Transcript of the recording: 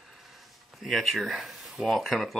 You got your wall coming up.